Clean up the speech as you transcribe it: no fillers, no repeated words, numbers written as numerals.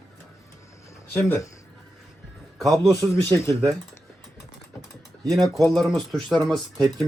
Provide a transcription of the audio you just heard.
Şimdi kablosuz bir şekilde yine kollarımız, tuşlarımız tepki.